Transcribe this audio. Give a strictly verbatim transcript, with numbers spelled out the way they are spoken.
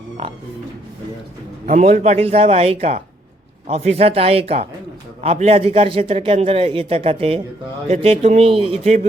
अमोल पाटील साहेब आहे का ऑफिसात आहे का? आपल्या अधिकार क्षेत्र के अंदर येतं का ते? तर ते तुम्ही इथे.